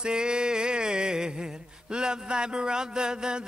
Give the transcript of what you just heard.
Said, love thy brother.